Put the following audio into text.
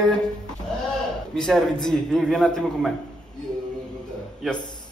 Mi servi, zi, vieni un attimo con me. Io vengo con te. Yes.